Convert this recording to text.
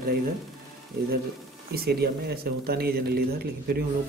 इधर इधर इस एरिया में ऐसे होता नहीं है जनरली इधर, लेकिन फिर भी हम लोग।